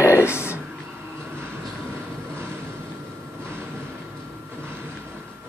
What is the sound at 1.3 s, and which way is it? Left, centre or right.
Vehicle, right.